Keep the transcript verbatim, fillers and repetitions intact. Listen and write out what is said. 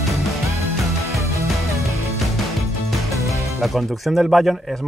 La conducción del Bayon es